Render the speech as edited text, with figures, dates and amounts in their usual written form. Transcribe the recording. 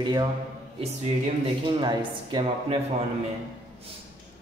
इस वीडियो में देखेंगे गाइस कि हम अपने फ़ोन में।